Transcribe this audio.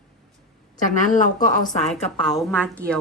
จากนั้นเราก็เอาสายกระเป๋ามาเกี่ยว